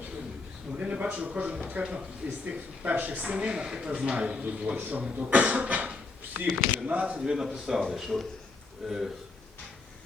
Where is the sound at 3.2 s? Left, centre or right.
Centre.